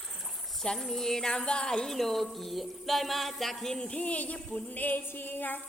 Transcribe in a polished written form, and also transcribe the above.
ฉันมีนามว่าฮิโนกิลอยมาจากถิ่นที่ญี่ปุ่นเอเชีย